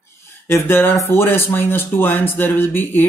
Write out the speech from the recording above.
If there are 4 S minus 2 ions, there will be